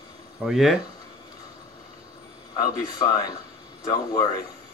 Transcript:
Oh yeah? I'll be fine. Don't worry.